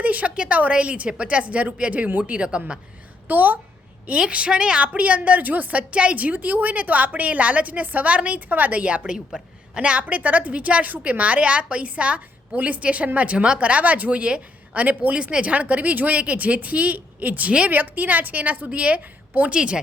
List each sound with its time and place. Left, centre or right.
0.0 s speech: right
3.2 s a woman's voice: right
4.2 s a woman's voice: right
19.5 s speech: centre